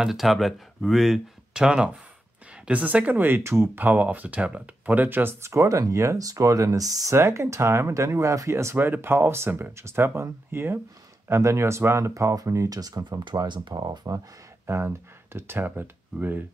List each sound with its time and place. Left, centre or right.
0.0 s speech: centre
2.6 s speech: right
3.8 s speech: right
5.4 s speech: right
7.2 s speech: right
8.7 s speech: right
14.7 s speech: right